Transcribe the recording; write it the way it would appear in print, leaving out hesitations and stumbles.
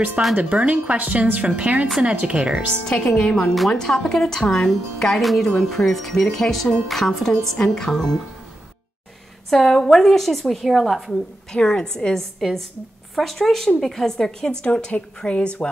Respond to burning questions from parents and educators. Taking aim on one topic at a time, guiding you to improve communication, confidence, and calm. So one of the issues we hear a lot from parents is frustration because their kids don't take praise well.